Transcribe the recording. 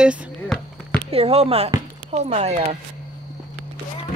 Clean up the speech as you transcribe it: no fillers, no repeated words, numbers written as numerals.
Yeah. Here, hold my.